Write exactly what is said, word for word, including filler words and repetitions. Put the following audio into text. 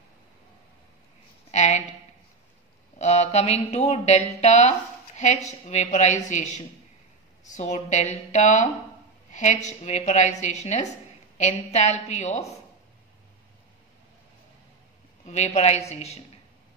And uh, coming to delta H vaporization. So delta H vaporization is enthalpy of vaporization.